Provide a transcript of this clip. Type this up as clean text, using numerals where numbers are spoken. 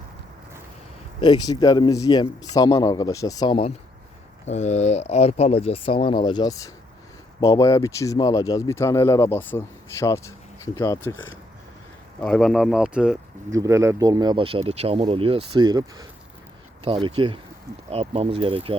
Eksiklerimiz yem, saman arkadaşlar, saman. Arpa alacağız, saman alacağız. Babaya bir çizme alacağız. Bir tane el arabası şart. Çünkü artık hayvanların altı gübreler dolmaya başladı. Çamur oluyor. Sıyırıp tabii ki atmamız gerekiyor.